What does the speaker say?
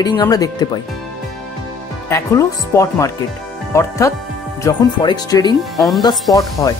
Trading আমরা দেখতে পাই। এক হলো স্পট মার্কেট, অর্থাৎ যখন forex trading on the spot হয়।